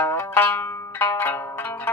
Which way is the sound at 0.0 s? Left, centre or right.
Left.